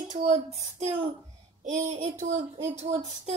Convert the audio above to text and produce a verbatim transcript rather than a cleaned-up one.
It would still it, it would it would still.